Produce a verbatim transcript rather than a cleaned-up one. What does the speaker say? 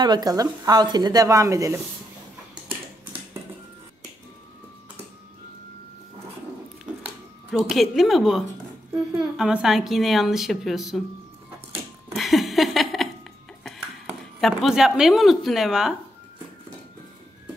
Bakalım altı ile devam edelim. Roketli mi bu? Hı hı. Ama sanki yine yanlış yapıyorsun. Yapboz yapmayı mı unuttun Eva?